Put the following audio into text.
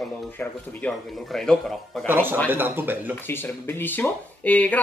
Quando uscirà questo video, anche non credo, però magari. Però sarebbe tanto bello. Sì, sarebbe bellissimo. E grazie.